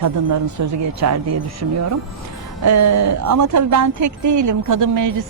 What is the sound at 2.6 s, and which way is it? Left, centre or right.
Speech, right.